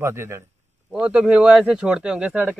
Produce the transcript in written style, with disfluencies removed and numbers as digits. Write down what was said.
बस दे देने। वो तो फिर वो ऐसे छोड़ते होंगे सड़क।